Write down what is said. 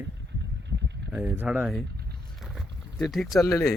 झाडं आहे, ते ठीक चाललेले आहे.